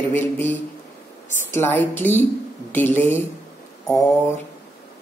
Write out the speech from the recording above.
There will be slightly delay or